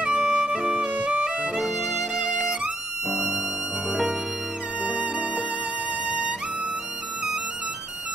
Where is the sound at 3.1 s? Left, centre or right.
Centre.